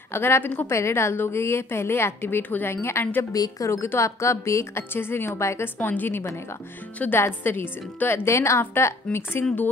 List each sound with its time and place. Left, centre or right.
0.1 s a woman's voice: left
3.3 s a woman's voice: left
4.9 s a woman's voice: left
5.8 s a woman's voice: left
8.3 s a woman's voice: left